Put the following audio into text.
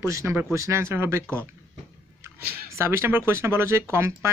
25 নম্বর question answer হবে ক। 26 নম্বর question বলা যে কোম্পানি।